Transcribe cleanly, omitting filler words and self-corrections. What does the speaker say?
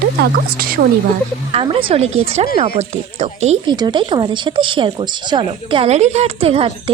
August শনিবার আমরা চলে গিয়েছিলাম নবদ্বীপ। তো এই ভিডিওটাই তোমাদের সাথে শেয়ার করছি। চলো গ্যালারি ঘাঁটতে ঘাঁটতে।